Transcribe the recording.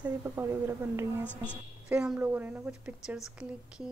सारी पकौड़े वगैरह बन रही हैं। फिर हम लोगों ने ना कुछ पिक्चर्स क्लिक की।